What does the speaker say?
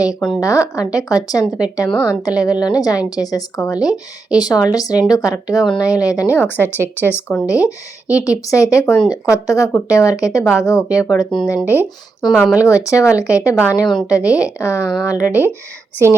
చేయకుండా, అంటే ఖర్చు ఎంత పెట్టామో అంత లెవెల్లోనే జాయింట్ చేసేసుకోవాలి. ఈ షోల్డర్స్ రెండు కరెక్ట్గా ఉన్నాయా లేదని ఒకసారి చెక్ చేసుకోండి. ఈ టిప్స్ అయితే కొత్తగా కుట్టే వారికి అయితే బాగా ఉపయోగపడుతుందండి. మామూలుగా వచ్చే వాళ్ళకైతే బాగానే ఉంటుంది. Already senior.